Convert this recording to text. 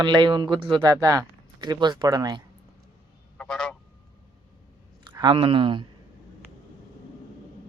ला येऊन गुंतलो होतो, आता ट्रिपच पड नाही. हा म्हणून.